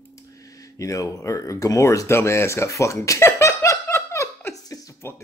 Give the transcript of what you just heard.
You know, Gamora's dumb ass got fucking killed. It's just fucking.